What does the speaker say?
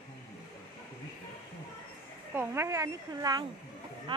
ၵွင်ႇမႃးႁႂ်ႈ ဢၼ်ၼႆႉၶိုဝ်းလင်။